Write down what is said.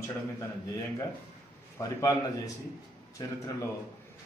ఉంచడమే తన ధ్యేయంగా పరిపాలన చేసి చరిత్రలో.